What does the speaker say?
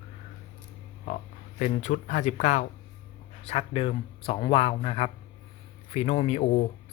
เป็นชุด 59 ชักเดิม 2 วาล์วนะครับ ฟีโน่มีโอ